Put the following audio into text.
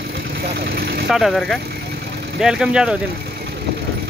60,000 का? द्यायला कमी जादा होते ना.